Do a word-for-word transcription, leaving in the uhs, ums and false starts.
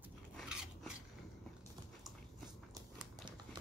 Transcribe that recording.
(no speech)